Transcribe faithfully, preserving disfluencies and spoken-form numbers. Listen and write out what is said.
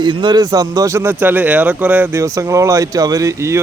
ഇന്നൊരു സന്തോഷം എന്ന് വെച്ചാൽ ഏറെക്കുറെ ദിവസങ്ങളോളായിട്ട് അവർ ഈ.